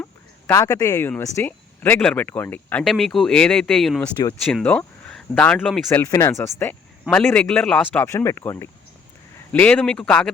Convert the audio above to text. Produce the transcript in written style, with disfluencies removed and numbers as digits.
Kakatiya university regular పెట్టుకోండి. అంటే మీకు ఏదైతే యూనివర్సిటీ వచ్చిందో దాంట్లో మీకు సెల్ఫ్ ఫినాన్స్ వస్తే మళ్ళీ regular last option పెట్టుకోండి. లేదు మీకు కాకతీయ